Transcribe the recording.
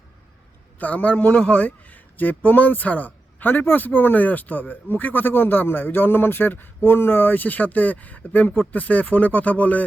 তা আমার মনে হয় যে প্রমাণ ছাড়া 100% প্রমাণ নিয়ে আসতে হবে। মুখের কথা কোনো দাম নাই। ওই যে অন্য মানুষের কোন ইসের সাথে প্রেম করতেছে, ফোনে কথা বলে।